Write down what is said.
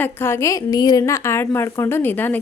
ತಕ್ಕ ಹಾಗೆ ನೀರನ್ನು ಆ್ಯಡ್ ಮಾಡಿಕೊಂಡು ನಿಧಾನಕ್ಕೆ.